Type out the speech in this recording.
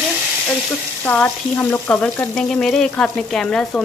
और इसको साथ ही हम लोग कवर कर देंगे। मेरे एक हाथ में कैमरा, सो।